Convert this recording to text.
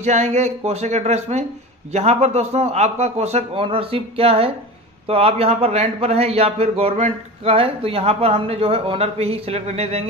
नीचे आएंगे cosec address में, यहाँ पर दोस्तों आपका कोसेक ओनरशिप क्या है, तो आप यहाँ पर रेंट पर हैं या फिर गवर्नमेंट का है, तो यहाँ पर हमने जो है ओनर पे ही सिलेक्ट करने देंगे।